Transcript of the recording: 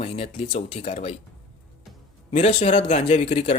महिन्यातली चौथी कारवाई. मिरज शहरात गांजा विक्री.